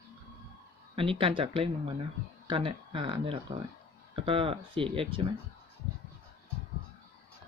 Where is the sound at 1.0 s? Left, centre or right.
Right.